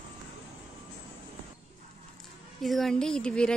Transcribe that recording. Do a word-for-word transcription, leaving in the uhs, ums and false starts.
ఇదిగోండి, ఇది విర.